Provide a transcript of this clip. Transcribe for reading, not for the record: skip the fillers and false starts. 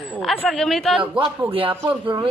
Asa gamiton? Gwapo gyapon pero.